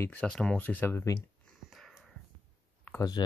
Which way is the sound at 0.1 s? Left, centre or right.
Centre.